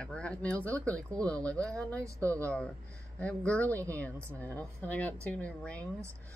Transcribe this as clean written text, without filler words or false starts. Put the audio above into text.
Ever had nails. They look really cool though. Like, look how nice those are. I have girly hands now. And I got two new rings.